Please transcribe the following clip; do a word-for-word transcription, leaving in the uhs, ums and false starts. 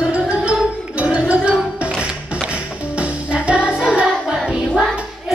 La casa on l'aigua viuen.